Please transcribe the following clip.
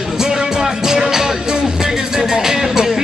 Put 'em up, put 'em up, two fingers in the air for.